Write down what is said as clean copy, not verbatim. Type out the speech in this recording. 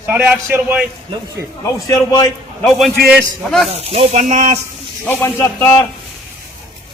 850 रुपये, 900, 900 रुपये, 925, 950, 975.